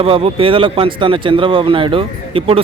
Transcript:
బాబు పేదలకు పంచుతున్న చంద్రబాబు నాయుడు ఇప్పుడు.